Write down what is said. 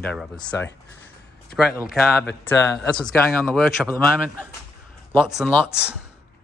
Window rubbers. So it's a great little car, but that's what's going on in the workshop at the moment. Lots and lots.